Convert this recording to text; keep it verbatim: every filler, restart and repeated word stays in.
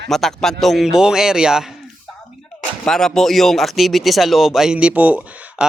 Matakpan tong buong area para po yung activity sa loob ay hindi po.